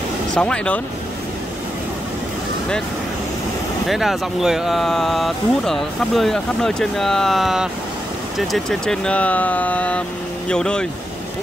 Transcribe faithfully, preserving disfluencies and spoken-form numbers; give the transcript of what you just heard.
Sóng lại lớn. Nên nên là dòng người uh, thu hút ở khắp nơi khắp nơi trên uh, trên trên trên trên uh, nhiều nơi.